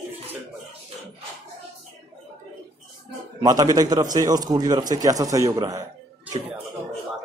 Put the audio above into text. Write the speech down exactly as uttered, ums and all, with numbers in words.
माता पिता की तरफ से और स्कूल की तरफ से कैसा सहयोग रहा है?